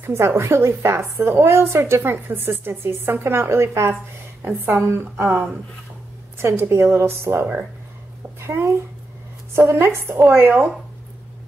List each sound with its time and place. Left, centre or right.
0.0 s a woman's voice: right
6.3 s a woman's voice: right